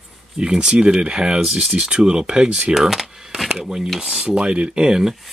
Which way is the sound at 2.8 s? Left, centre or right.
Centre.